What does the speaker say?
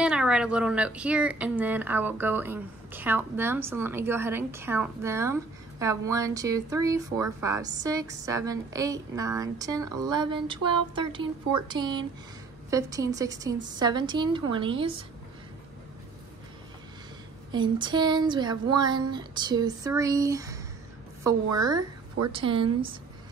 Then I write a little note here, and then I will go and count them. So let me go ahead and count them. We have 1, 2, 3, 4, 5, 6, 7, 8, 9, 10, 11, 12, 13, 14, 15, 16, 17 20s. And tens, we have 1, 2, 3, 4, 4 tens.